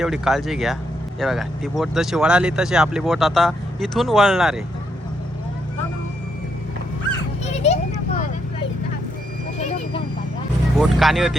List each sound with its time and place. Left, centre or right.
0.0 s speech: centre
7.4 s a sound: centre
10.8 s speech: centre